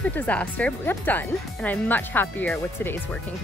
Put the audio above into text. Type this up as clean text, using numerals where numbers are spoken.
A disaster, but we got it done, and I'm much happier with today's working.